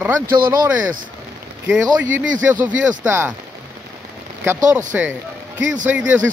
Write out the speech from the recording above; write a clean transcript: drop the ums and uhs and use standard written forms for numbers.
Rancho Dolores, que hoy inicia su fiesta. 14, 15 y 16.